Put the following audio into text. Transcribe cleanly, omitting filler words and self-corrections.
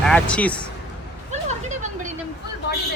Cheese. Full ಹೊರಗಡೆ ಬಂದ್ಬಿಡಿ, ನಿಮ್ ಫುಲ್ ಬಾಡಿ.